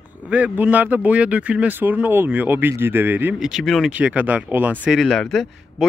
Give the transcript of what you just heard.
Ve bunlarda boya dökülme sorunu olmuyor. O bilgiyi de vereyim. 2012'ye kadar olan serilerde boya